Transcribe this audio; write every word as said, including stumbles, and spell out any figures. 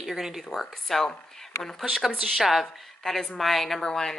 You're gonna do the work. So when push comes to shove, that is my number one.